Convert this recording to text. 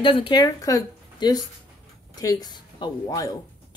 It doesn't care because this takes a while.